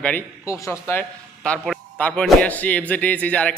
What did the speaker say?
গাড়ি খুব সস্তায়। তারপর নিয়ে আসছি FZS, এই যে আরেক।